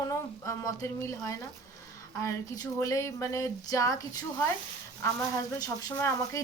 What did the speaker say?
কোনো মতের মিল হয় না। আর কিছু হলেই মানে যা কিছু হয় আমার হাজব্যান্ড সবসময় আমাকেই।